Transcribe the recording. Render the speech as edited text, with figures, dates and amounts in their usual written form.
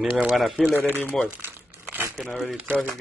Even want to feel it anymore. I can already tell he's